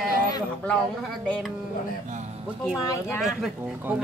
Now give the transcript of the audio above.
Con học lon nó đem buổi chiều nó đem. Con.